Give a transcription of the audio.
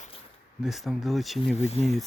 Десь там вдалечині видніється.